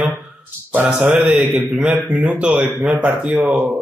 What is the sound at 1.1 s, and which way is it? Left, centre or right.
A man's voice, centre.